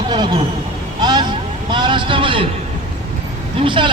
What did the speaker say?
करू. आज महाराष्ट्रामध्ये दिवसाला.